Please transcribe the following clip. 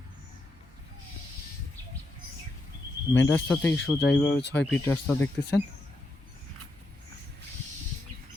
Main রাস্তা থেকে সোজা এইভাবে 6 ফিট রাস্তা দেখতেছেন।